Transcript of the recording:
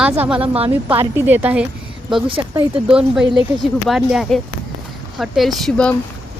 आज आम्हाला मामी पार्टी देत आहे. बघू शकता, इथं दोन बैले कशी उभारली आहेत. हॉटेल शुभम.